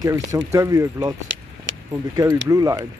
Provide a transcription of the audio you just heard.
Carries some Terrier blood from the Kerry Blue Line.